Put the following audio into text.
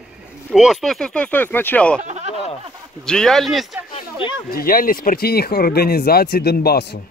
О, стой, стой, стой, стой, сначала. Діяльність. Діяльність партійних організацій Донбасу.